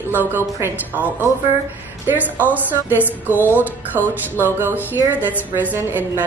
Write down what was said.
Logo print all over. There's also this gold Coach logo here that's risen in metal.